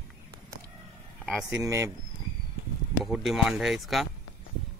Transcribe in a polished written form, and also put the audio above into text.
आसिन में बहुत डिमांड है इसका।